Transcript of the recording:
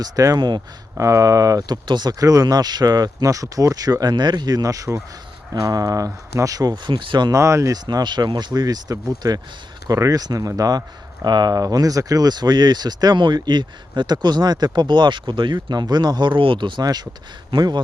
Систему, тобто закрили нашу творчу енергію, нашу функціональність, нашу можливість бути корисними. Да? Вони закрили своєю системою і таку, знаєте, поблажку дають нам, винагороду. Знаєш, от ми вас.